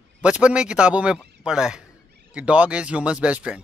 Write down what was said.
बचपन में ही किताबों में पढ़ा है कि dog is humans best friend.